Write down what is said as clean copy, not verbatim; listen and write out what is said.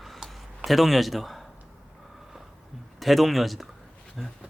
대동여지도. 대동여지도.